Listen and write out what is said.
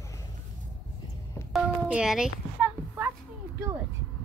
You ready? Watch me do it.